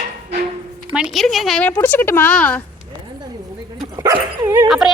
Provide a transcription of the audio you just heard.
மணி இருங்க இருங்க, இவனை பிடிச்சிக்கிட்டுமா? அப்புறம்.